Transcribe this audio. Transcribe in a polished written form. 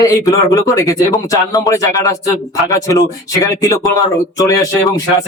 এই প্লেয়ার গুলোকে রেখেছে। এবং 4 নম্বরে জায়গাটা ফাঁকা ছিল, সেখানে তিলক বর্মা চলে আসে এবং শ্রেয়াস।